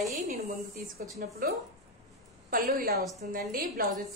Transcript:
నేను ముందు తీసుకొచ్చినప్పుడు పళ్ళు ఇలా వస్తుందండి. బ్లౌజ్.